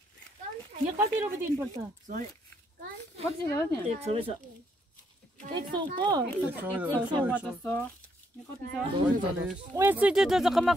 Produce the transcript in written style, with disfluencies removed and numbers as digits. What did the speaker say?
यहाँ कति रुपियाँ दिनुपर्छ? कति छ त्यहाँ? 100 छ। 100 को? 150। यो कति छ? उयो स्विच।